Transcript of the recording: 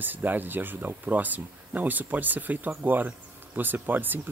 Necessidade de ajudar o próximo. Não, isso pode ser feito agora. Você pode simplesmente